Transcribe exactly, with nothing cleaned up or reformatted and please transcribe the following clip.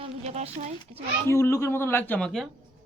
Video করার সময় কিছু বলো। কি উল্লুকের মতন লাগছে আমাকে?